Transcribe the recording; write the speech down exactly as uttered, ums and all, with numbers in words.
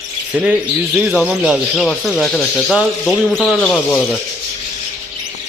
Seni yüzde yüz almam lazım. Şuna baksanıza arkadaşlar. Daha dolu yumurtalar da var bu arada.